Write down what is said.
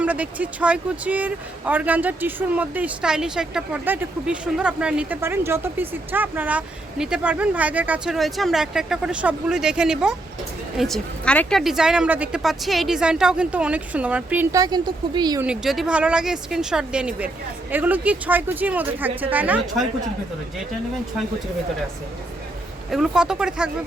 আমরা দেখছি 6 কুচির অর্গানজা টিস্যুর মধ্যে স্টাইলিশ একটা পর্দা। এটা খুবই সুন্দর, আপনারা নিতে পারেন। যত পিস ইচ্ছা আপনারা নিতে পারবেন, ভাইদের কাছে রয়েছে। আমরা একটা একটা করে সবগুলোই দেখে নিব। এই যে আরেকটা ডিজাইন আমরা দেখতে পাচ্ছি, এই ডিজাইনটাও কিন্তু অনেক সুন্দর, মানে প্রিন্টটা কিন্তু খুবই ইউনিক। যদি ভালো লাগে স্ক্রিনশট দিয়ে নেবেন। এগুলো কি 6 কুচির মধ্যে থাকছে, তাই না? 6 কুচির ভেতরে, যেটা নেবেন 6 কুচির ভেতরে আছে। এগুলো কত করে থাকবে?